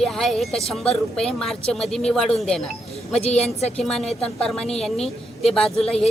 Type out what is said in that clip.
आहे का 100 रुपये मार्चमध्ये मी वाढवून देणार. म्हणजे यांचं किमान वेतन प्रमाणे यांनी ते बाजूला हे.